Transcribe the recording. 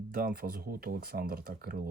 Данфос Гуд, Олександр та Кирило.